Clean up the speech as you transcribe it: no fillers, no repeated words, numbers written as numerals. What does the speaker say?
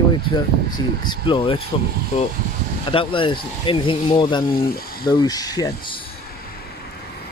Way to actually explore it from, but I doubt there's anything more than those sheds.